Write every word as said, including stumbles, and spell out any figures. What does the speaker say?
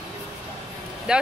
That